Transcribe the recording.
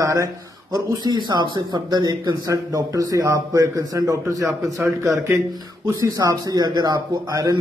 रहा है और उसी हिसाब से फर्दर एक कंसल्ट डॉक्टर से आप कंसल्ट करके उस हिसाब से अगर आपको आयरन।